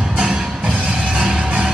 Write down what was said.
(no speech)